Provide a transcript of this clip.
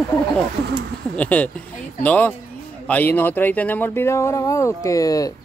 No, ahí nosotros ahí tenemos el video grabado que...